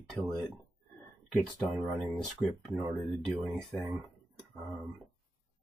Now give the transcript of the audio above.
Till it gets done running the script in order to do anything.